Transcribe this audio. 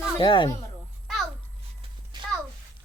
Yan. Tau. Tau.